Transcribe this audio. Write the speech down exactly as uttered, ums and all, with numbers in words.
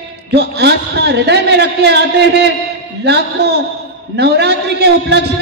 जो आस्था हृदय में रख के आते हैं, लाखों नवरात्रि के उपलक्ष्य।